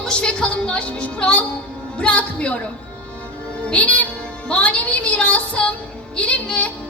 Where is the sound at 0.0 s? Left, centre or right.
Centre.